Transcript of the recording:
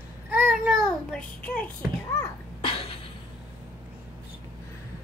Oh no, but stretch it up.